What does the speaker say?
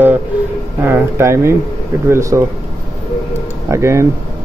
timing, it will show again.